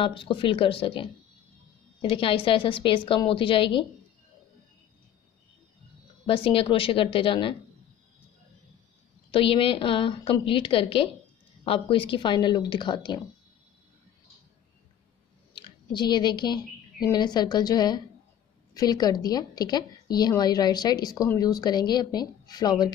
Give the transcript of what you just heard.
आप इसको फिल कर सकें। ये देखिए आहिस्ता आहिस्ता स्पेस कम होती जाएगी, बस सिंगल क्रोशे करते जाना है। तो ये मैं कंप्लीट करके आपको इसकी फ़ाइनल लुक दिखाती हूँ। जी ये देखें, ये मैंने सर्कल जो है फिल कर दिया, ठीक है। ये हमारी राइट साइड, इसको हम यूज़ करेंगे अपने फ्लावर।